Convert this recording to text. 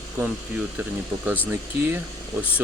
Комп'ютерні показники. Ось.